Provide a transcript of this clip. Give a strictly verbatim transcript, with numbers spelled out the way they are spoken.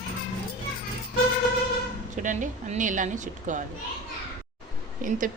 చూడండి, అన్నీ ఇలానే చుట్టుకోవాలి. ఇంత.